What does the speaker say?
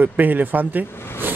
Pez elefante.